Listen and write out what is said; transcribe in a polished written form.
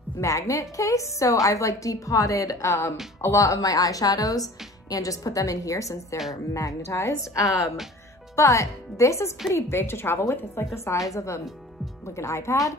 Magnet case. So I've like depotted a lot of my eyeshadows and just put them in here since they're magnetized. But this is pretty big to travel with. It's like the size of like an iPad.